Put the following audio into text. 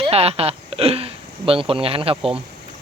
เบิ่งผลงานครับผม